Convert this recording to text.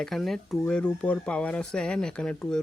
এখানে টু এর উপর পাওয়ার আছে এন, এখানে টু এর।